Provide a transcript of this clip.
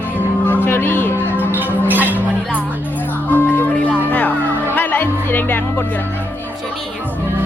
เชอร์รี่ อันอยู่วานิลา อันอยู่วานิลา ใช่เหรอ ไม่แล้วไอ้สีแดงๆข้างบนคืออะไร เชอรี่ไง